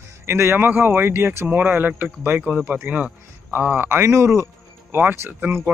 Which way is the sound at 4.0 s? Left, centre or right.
Right.